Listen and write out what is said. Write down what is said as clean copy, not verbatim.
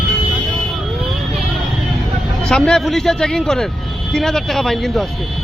সামনে পুলিশে চেকিং করেন, 3000 টাকা ফাইন কিন্তু আজকে।